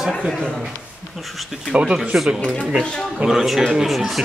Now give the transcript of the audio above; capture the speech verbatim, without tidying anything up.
Ну что штативное А вот это что такое, Игорь? Выручает очень.